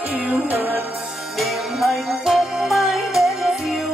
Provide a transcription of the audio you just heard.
Yêu hơn niềm hạnh phúc mãi đến.